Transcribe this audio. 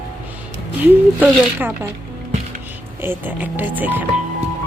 তোদের খাবার। এই তো একটা হচ্ছে এখানে।